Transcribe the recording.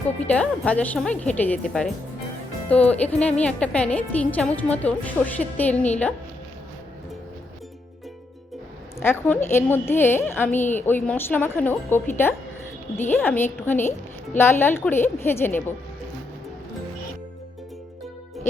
কপিটা ভাজার সময় ঘেঁটে যেতে পারে। তো এখানে আমি একটা প্যানে 3 চামচ মতন সর্ষের তেল নিলাম। এখন এর মধ্যে আমি ওই মশলা মাখানো কপিটা দিয়ে আমি একটুখানি লাল লাল করে ভেজে নেব।